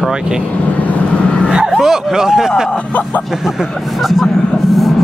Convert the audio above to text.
Crikey. Oh, God.